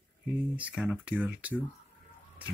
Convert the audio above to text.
He's kind of dealer too.